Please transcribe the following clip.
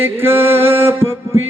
Ke.